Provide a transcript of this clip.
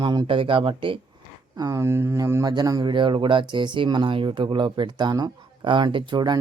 ఉంటుంది కాబట్టి నిమజ్జనం వీడియోలు కూడా చేసి మన యూట్యూబ్లో పెడతాను. కాబట్టి చూడండి.